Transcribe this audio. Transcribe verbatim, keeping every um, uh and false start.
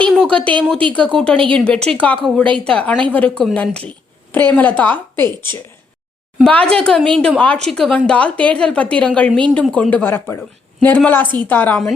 அதிமுக தேமுதிக கூட்டணியின் வெற்றிக்காக உழைத்த அனைவருக்கும் நன்றி. பிரேமலதா பேச்சு. பாஜக மீண்டும் ஆட்சிக்கு வந்தால் தேர்தல் பத்திரங்கள் மீண்டும் கொண்டு வரப்படும். நிர்மலா சீதாராமன்.